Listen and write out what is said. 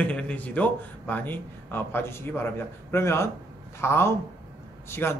있는지도 많이 봐주시기 바랍니다. 그러면 다음 시간.